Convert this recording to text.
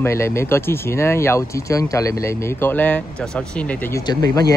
未嚟美國之前呢，有紙張就嚟美國呢，就首先你哋要準備乜嘢？